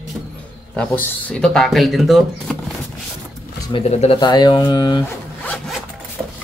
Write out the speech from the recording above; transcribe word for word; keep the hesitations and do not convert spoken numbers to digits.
Tapos ito tackle din to. Tapos may dala-dala tayong.